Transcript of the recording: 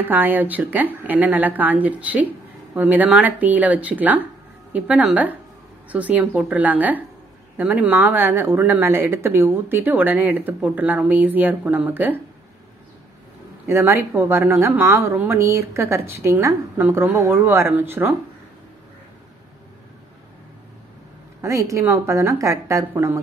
காய வச்சுருக்கேன். எண்ணெய் நல்லா காஞ்சிருச்சு. ஒரு மிதமான தீயில வச்சுக்கலாம். இப்போ நம்ம சுசியம் போட்டுடலாங்க. இந்த மாதிரி மாவை அந்த உருண்டை மேலே எடுத்து அப்படி ஊற்றிட்டு உடனே எடுத்து போட்டுடலாம். ரொம்ப ஈஸியாக இருக்கும் நமக்கு. இதை மாதிரி இப்போ வரணுங்க. மாவு ரொம்ப நீர்க்க கரைச்சிட்டிங்கன்னா நமக்கு ரொம்ப ஒழுவ ஆரம்பிச்சிரும். அதான் இட்லி மாவு பதம்னா கரெக்டாக இருக்கும் நமக்கு.